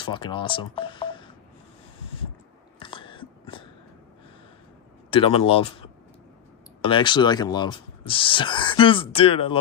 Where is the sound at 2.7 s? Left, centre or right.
Centre.